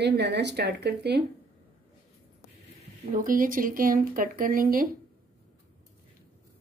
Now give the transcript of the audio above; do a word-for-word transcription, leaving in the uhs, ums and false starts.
बनाना start करते हैं। लौकी के छिलके हम कट कर लेंगे।